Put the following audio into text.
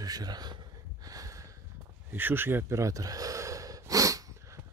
Вчера. Ищу ж я оператора.